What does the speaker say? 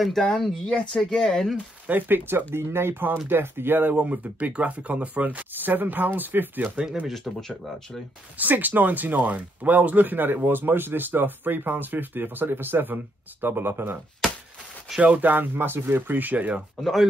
And Dan, yet again, they've picked up the Napalm Death, the yellow one with the big graphic on the front. £7.50, I think. Let me just double check that, actually. £6.99. The way I was looking at it was most of this stuff, £3.50. If I sell it for 7, it's double up, innit? Shell Dan, massively appreciate you. And not only